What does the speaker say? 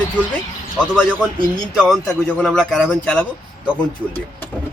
চলবে, অথবা যখন ইঞ্জিনটা অন থাকবে, যখন আমরা ক্যারাভ্যান চালাবো তখন চলবে।